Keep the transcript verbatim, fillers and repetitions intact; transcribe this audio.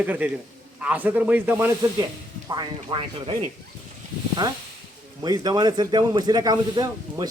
करते तिनं. असं तर म्हैस दमानं चलते, पाय पाय करत आहे नाही. हां, म्हैस दमानं चलते म्हणून म्हशीला काय म्हणते? म्हशी.